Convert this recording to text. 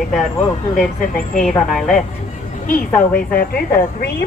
Big bad wolf who lives in the cave on our left. He's always after the three